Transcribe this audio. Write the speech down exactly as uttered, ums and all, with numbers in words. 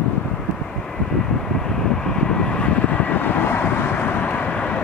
(no speech)